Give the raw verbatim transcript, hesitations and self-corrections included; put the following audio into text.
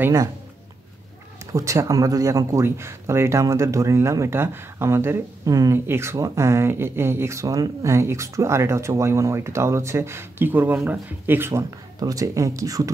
তাই না? হচ্ছে আমরা যদি এখন করি, তাহলে এটা আমাদের ধরে নিলাম এটা আমাদের X one X one X two আর এটা হচ্ছে Y one Y two. তাহলে হচ্ছে কী করবো আমরা? এক্স ওয়ান, তাহলে হচ্ছে কি সূত্র?